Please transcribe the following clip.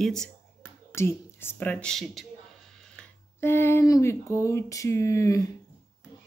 It's D, spreadsheet. Then we go to